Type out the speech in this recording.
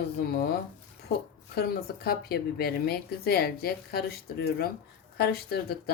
Kırmızı kapya biberimi güzelce karıştırıyorum. Karıştırdıktan